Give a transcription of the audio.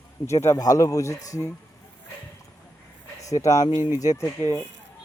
যেটা ভালো বুঝেছি সেটা আমি নিজে থেকে।